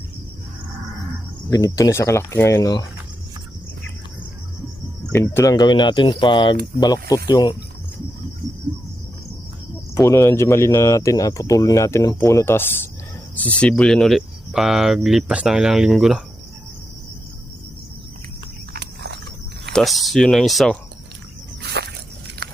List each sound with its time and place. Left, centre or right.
1.5 s speech: centre
5.1 s speech: centre
9.9 s speech: centre
18.7 s a sound: right
19.7 s speech: centre
21.6 s a sound: right